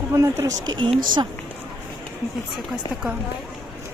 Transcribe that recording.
Вона трошки інша. Дивіться, якась така.